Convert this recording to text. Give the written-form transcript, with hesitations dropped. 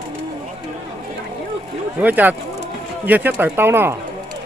Ua cas yawg thiaj tawm tau no?